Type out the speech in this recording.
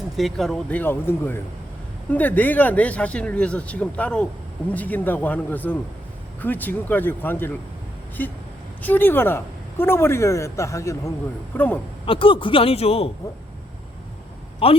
대가로 내가 얻은 거예요. 근데 내가 내 자신을 위해서 지금 따로 움직인다고 하는 것은 그 지금까지 관계를 줄이거나 끊어버리겠다 하긴 한 거예요. 그러면 아, 그게 아니죠. 어? 아니.